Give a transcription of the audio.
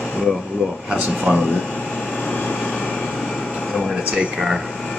We'll have some fun with it. Then we're going to take our